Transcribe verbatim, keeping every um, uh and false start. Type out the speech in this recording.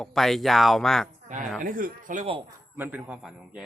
ออกไปยาวมาก ใช่ นะครับ อันนี้คือเขาเรียกว่ามันเป็นความฝันของแก